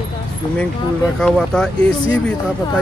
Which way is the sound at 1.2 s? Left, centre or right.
Centre.